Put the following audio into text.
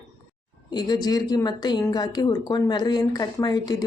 ಈಗ ಜೀರಿಗೆ ಮತ್ತು ಹಿಂಗೆ ಹಾಕಿ ಹುರ್ಕೊಂಡ್ಮೇಲೆ ಏನು ಕಟ್ ಮಾಡಿ ಇಟ್ಟಿದ್ದೀವಿ.